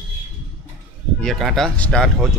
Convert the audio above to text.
ये कांटा स्टार्ट हो चुका।